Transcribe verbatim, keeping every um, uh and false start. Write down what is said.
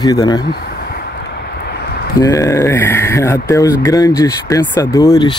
Vida, né? É, até os grandes pensadores.